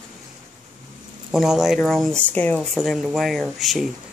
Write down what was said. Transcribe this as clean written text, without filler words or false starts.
When I laid her on the scale for them to weigh her, she